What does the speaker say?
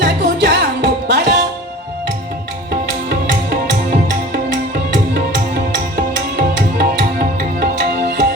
జాంగు బళ.